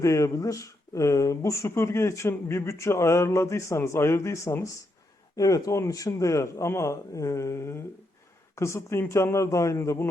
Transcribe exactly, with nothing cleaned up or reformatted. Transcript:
Değebilir? E, bu süpürge için bir bütçe ayarladıysanız, ayırdıysanız evet, onun için değer. Ama e, kısıtlı imkanlar dahilinde bunu